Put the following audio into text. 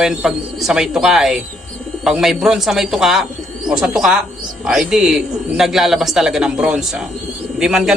Pag sa may tuka eh. Pag may bronze sa may tuka o sa tuka, ay di naglalabas talaga ng bronze. Hindi man.